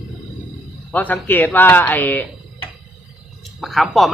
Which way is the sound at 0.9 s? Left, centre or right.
Left.